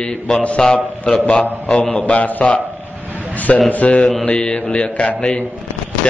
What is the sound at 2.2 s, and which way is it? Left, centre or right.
Speech, left.